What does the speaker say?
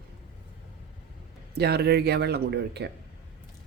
Jar കഴുകിയാൽ വെള്ളം കൂടി ഒഴിക്കുക.